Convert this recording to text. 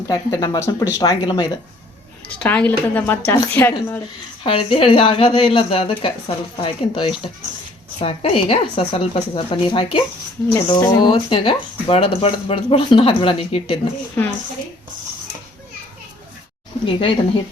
ಹಾಕ್ತೇನೆ. ನಮ್ಮ ಅರ್ಶಿನ ಪುಡಿ ಸ್ಟ್ರಾಂಗ್ ಇಲ್ಲಮ್ಮ ಇದು. ಸ್ಟ್ರಾಂಗ್ ಇಲ್ಲ ತಂದ ಮತ್ತೆ ಜಾಸ್ತಿ ಹಾಕಿ ನೋಡಿ. ಹಳದಿ ಹಳದಿ ಆಗೋದೇ ಇಲ್ಲ ಅದು. ಅದಕ್ಕೆ ಸ್ವಲ್ಪ ಹಾಕಿಂತ ಇಷ್ಟ ಸಾಕು. ಈಗ ಸ್ವಲ್ಪ ಸ್ವಲ್ಪ ನೀರು ಹಾಕಿ ಚಲೋತ್ನಾಗ ಬಡದು ಬಡದು ಬಡದು ಬಡದು ನಾದ್ಬಿಡೋಣ ಈಗ ಹಿಟ್ಟಿದ್ನ. ಈಗ ಇದನ್ನ ಹಿಟ್ಟು.